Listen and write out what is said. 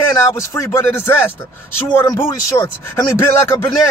I was free but a disaster. She wore them booty shorts, had me bent like a banana.